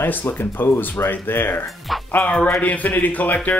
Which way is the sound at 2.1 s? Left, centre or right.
Left.